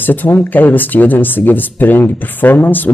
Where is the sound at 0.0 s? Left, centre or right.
Left.